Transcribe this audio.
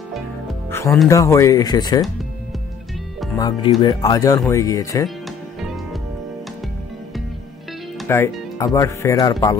সন্ধ্যা হয়ে এসেছে, মাগরিবের আজান হয়ে গিয়েছে, তাই আবার ফেরার পালা।